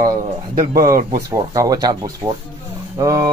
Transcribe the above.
حدا البوسفور، قهوة تاع البوسفور.